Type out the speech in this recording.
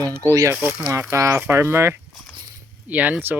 Yung kuya ko, mga ka-farmer. Yan, so.